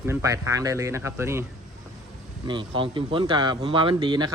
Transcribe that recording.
เงินปลายทางได้เลยนะครับ ตัวนี้ นี่ของจุมพลกับผมว่ามันดีนะครับ